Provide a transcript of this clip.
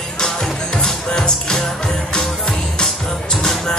By beautiful Basquiat and Morpheus up to the.